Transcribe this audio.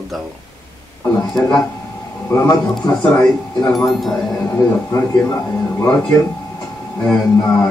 Daawo. Allah xashalah walaa maanta waxaan ku faraxsanahay inaan maanta anaga fanaankeena, walaalkeen.